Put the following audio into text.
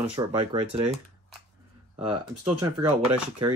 On a short bike ride today. I'm still trying to figure out what I should carry.